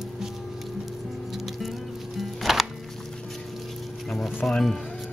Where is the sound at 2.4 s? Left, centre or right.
Centre.